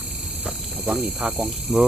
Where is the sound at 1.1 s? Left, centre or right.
Right.